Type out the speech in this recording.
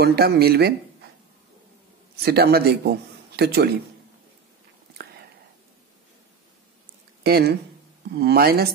কোনটা মিলবে সেটা আমরা দেখব। তো চলি, n minus.